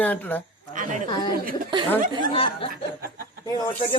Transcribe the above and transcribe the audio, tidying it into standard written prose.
అంటాడా? నేను.